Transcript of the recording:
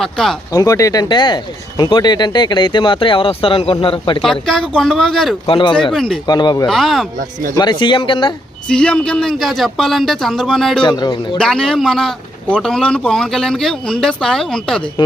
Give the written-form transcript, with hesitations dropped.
పక్కా. ఇంకోటి ఏంటంటే ఇక్కడైతే మాత్రం ఎవరు వస్తారు అనుకుంటున్నారు పర్టికులర్? పక్కాగా కొండబాబు గారు. కొండబాబు గారు. అయిపోయింది. కొండబాబు గారు. మరి సీఎం కింద? సీఎం కింద ఇంకా చెప్పాలంటే చంద్రబాబు నాయుడు. చంద్రబాబు నాయుడు. దాని మన కూటమిలోని పవన్ కళ్యాణ్కి ఉండే స్థాయి ఉంటది.